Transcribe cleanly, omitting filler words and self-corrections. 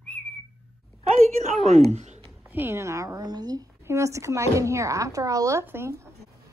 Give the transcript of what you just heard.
How do you get in our room? He ain't in our room, is he? He must have come back in here after I left him.